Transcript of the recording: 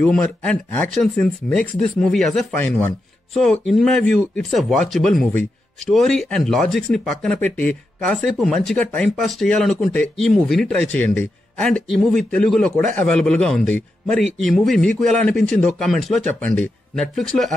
Humour and action scenes makes this movie as a fine one. So in my view it's a watchable movie. Story and logics ని పక్కన పెట్టి కాసేపు మంచిగా time pass చేయాలనుకుంటే ఈ మూవీని ట్రై చేయండి. అండ్ ఈ మూవీ తెలుగులో కూడా అవైలబుల్ గా ఉంది. మరి ఈ మూవీ మీకు ఎలా అనిపించిందో కామెంట్స్ లో చెప్పండి. నెట్ఫ్లిక్స్ లో.